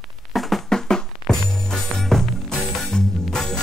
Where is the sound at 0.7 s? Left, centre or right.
Centre.